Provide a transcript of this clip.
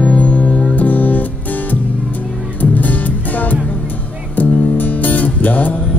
La.